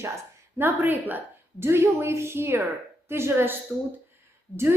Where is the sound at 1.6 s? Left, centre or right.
Right.